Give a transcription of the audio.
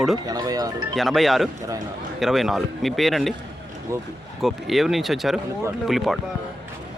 3 86 86 24. 24. మీ పేరండి? గోపి. గోపి. ఏ ఊరు నుంచి వచ్చారు? పులిపాడు.